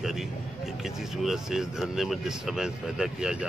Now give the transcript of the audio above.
करी कि किसी सूरत से इस धरने में डिस्टर्बेंस पैदा किया जाए।